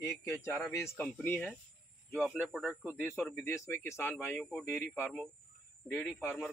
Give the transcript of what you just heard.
एक चारा based company है जो अपने प्रोडक्ट को देश और विदेश में किसान भाइयों को, डेयरी फार्मर।